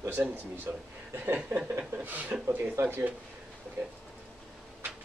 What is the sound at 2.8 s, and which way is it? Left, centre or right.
Speech, right.